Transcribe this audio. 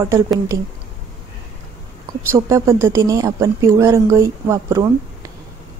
Bottle painting खूप सोप्या पद्धतीने आपण पिवळा रंग वापरून.